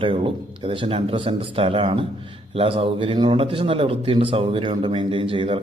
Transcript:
ഉള്ളൂ. ഏകദേശം 2.5 സെൻറ്റ് സ്ഥലമാണ്. എല്ലാ സൗകര്യങ്ങളുണ്ട്. അത്യാവശ്യം നല്ല വൃത്തിയുണ്ട്, സൗകര്യമുണ്ട്. മെയിൻറ്റെയിൻ ചെയ്ത.